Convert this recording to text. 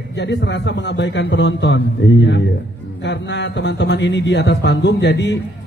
Jadi serasa mengabaikan penonton. Iya. Ya. Karena teman-teman ini di atas panggung, jadi.